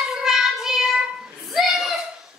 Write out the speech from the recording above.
Around here. Zing!